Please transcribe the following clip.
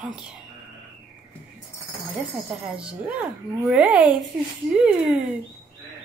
Donc, on laisse interagir. Ouais, Fufu!